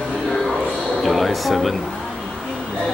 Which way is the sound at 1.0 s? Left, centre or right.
Centre.